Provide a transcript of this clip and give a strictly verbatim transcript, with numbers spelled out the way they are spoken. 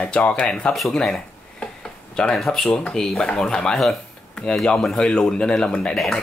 Cho cái này nó thấp xuống cái này này, cho này nó thấp xuống thì bạn ngồi thoải mái hơn. Do mình hơi lùn cho nên là mình lại để này.